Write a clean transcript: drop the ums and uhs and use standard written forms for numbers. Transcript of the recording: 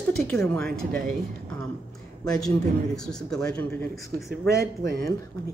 Particular wine today, Legend Vineyard Exclusive, the Legend Vineyard Exclusive Red Blend. Let me